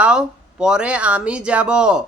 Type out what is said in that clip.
পরে আমি যাব।